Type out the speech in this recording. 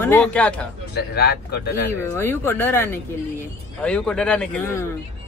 वो क्या था? रात को डराने। अयु को डराने के लिए। अयु को डराने के लिए।